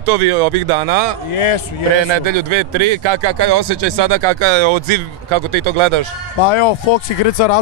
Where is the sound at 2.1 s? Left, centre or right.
Right.